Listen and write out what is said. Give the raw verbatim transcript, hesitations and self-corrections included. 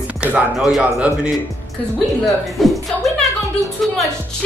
Cause I know y'all loving it. Cause we loving it. So we're not gonna do too much.